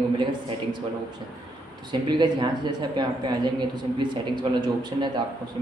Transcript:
को मिलेगा सेटिंग्स वाला ऑप्शन। तो सिंपली गाइस यहाँ से जैसे आप यहाँ पे आ जाएंगे तो सिंपली सेटिंग्स वाला जो ऑप्शन है तो आपको।